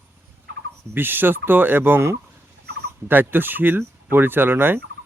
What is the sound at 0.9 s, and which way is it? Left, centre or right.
Speech, right.